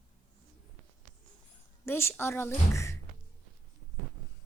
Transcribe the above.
5 Aralık.